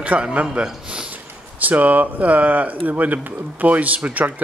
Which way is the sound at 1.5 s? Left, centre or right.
Right.